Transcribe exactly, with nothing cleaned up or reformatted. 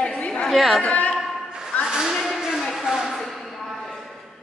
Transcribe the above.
Yeah. I, I'm gonna do it on my phone so you can watch it.